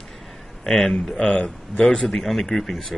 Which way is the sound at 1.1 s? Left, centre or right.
Left.